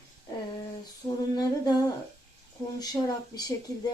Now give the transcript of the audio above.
Sorunları da konuşarak bir şekilde.